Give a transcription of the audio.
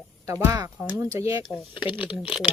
แต่ว่าของนุ่นจะแยกออกเป็นอีกหนึ่งขวด